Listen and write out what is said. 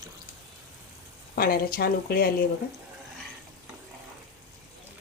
पाण्याला छान उकळी आली आहे बघा.